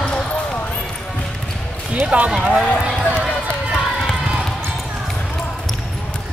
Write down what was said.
自己爆埋去。